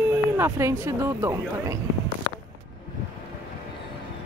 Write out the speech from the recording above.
Na frente do Dom também.